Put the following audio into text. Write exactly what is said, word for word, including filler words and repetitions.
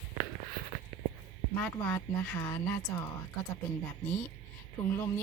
มาตรวัดนะคะ หน้าจอก็จะเป็นแบบนี้ ถุงลม